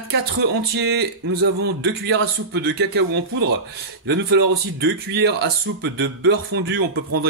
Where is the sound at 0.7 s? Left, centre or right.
Right.